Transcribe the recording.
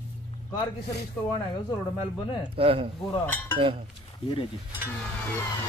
Car की service करवाना है रोड मेलबर्न। हाँ। गोरा। हाँ। ये रे जी।